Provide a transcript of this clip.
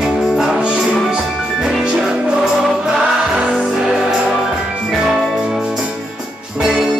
I choose nature for myself.